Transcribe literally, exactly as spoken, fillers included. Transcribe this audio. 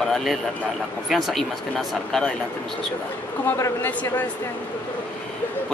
Para darle la, la, la confianza y más que nada sacar adelante nuestra ciudad. ¿Cómo prevén el cierre de este año?